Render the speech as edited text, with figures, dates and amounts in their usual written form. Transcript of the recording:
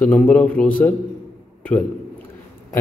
So number of rows are 12.